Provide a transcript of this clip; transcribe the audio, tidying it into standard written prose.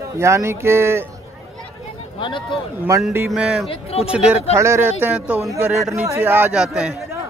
यानी कि मंडी में कुछ देर खड़े रहते हैं तो उनके रेट नीचे आ जाते हैं।